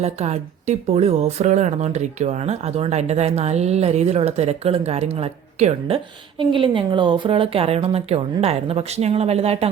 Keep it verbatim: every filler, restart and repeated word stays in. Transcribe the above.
അടിപൊളി ഓഫറുകൾ നടന്നുകൊണ്ടിരിക്കുവാണ്. അതുകൊണ്ട് അതിന്റേതായ നല്ല രീതിയിലുള്ള തിരക്കുകളും കാര്യങ്ങളൊക്കെ ഉണ്ട്. എങ്കിലും ഞങ്ങൾ ഓഫറുകളൊക്കെ അറിയണമെന്നൊക്കെ ഉണ്ടായിരുന്നു. പക്ഷെ ഞങ്ങൾ വലുതായിട്ട്.